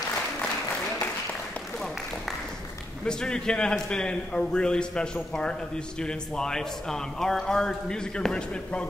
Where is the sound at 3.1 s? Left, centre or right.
Centre.